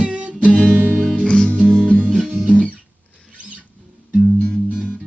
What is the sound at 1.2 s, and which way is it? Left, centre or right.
Music, left.